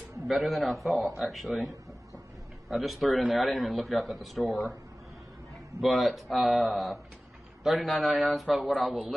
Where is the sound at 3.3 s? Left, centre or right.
Centre.